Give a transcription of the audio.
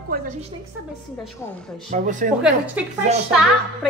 Coisa, a gente tem que saber sim das contas. Mas você porque a gente tem que prestar.